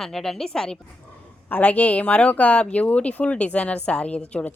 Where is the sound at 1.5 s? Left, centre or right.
Left.